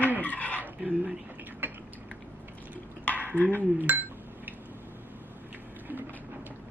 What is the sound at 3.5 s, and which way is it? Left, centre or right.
Speech, right.